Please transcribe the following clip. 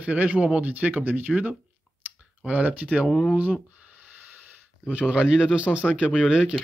Je vous remonte vite fait comme d'habitude. Voilà la petite R11. La voiture de rallye, la 205 cabriolet qui a